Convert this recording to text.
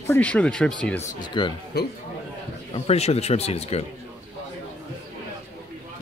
Pretty sure the trip seat is good. Who? I'm pretty sure the trip seat is good.